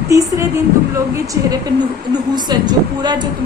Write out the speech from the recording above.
तीसरे दिन तुम लोग के चेहरे पे नहुसत, जो पूरा जो तुम